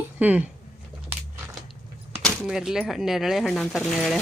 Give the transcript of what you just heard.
ನೇರಳೆ ಹಣ್ಣು ಅಂತಾರೆ, ನೇರಳೆ.